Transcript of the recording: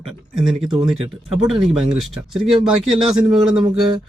എന്നെനിക്ക് തോന്നിയിട്ടുണ്ട്. അപ്പൂട്ടൻ എനിക്ക് ഭയങ്കര ഇഷ്ടമാണ്. ശരിക്കും ബാക്കി എല്ലാ സിനിമകളും നമുക്ക്